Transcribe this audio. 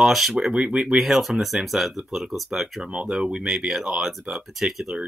We hail from the same side of the political spectrum, although we may be at odds about particular